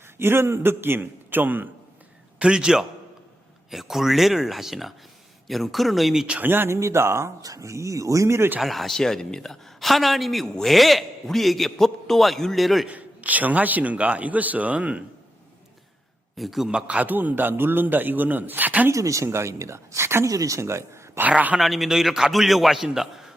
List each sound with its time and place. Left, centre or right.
0.2 s a man's voice: right
2.4 s a man's voice: centre
3.7 s a man's voice: centre
6.4 s a man's voice: right
6.7 s speech: right
8.6 s a man's voice: centre
12.9 s a man's voice: right
16.4 s a man's voice: centre
16.8 s a man's voice: right
18.9 s speech: right
21.2 s speech: right
21.6 s a man's voice: centre